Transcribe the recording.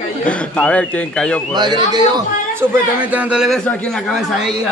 A ver quién cayó por ahí. Madre que yo supuestamente dándole besos aquí en la cabeza a ella.